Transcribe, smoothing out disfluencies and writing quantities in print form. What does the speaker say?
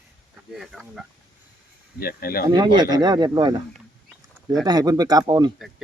แยกเอาละ แยกให้แล้ว อันนี้เขาแยกให้แล้วเรียบร้อยแล้ว เหลือแต่ให้เพิ่นไปกลับเอานี่